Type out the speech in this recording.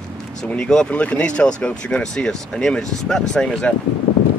So when you go up and look in these telescopes, you're going to see an image that's about the same as that.